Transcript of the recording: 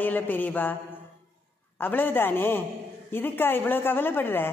பெரியவா. அவ்வளவுதானே, இதுக்கா இவ்வளோ கவலைப்படுற?